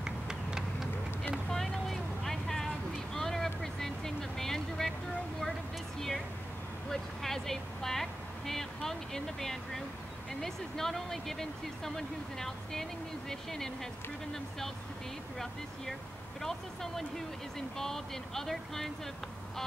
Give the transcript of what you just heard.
And finally, I have the honor of presenting the Band Director Award of this year, which has a plaque hung in the band room. And this is not only given to someone who's an outstanding musician and has proven themselves to be throughout this year, but also someone who is involved in other kinds of